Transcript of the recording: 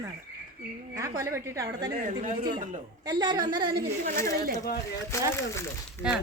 ആ കൊല വെട്ടിയിട്ട് അവിടെ തന്നെ നിർത്തി പിരിച്ചില്ല. എല്ലാവരും അന്നേരം തന്നെ പിരിച്ച് വെള്ളക്കളയില്ലേ?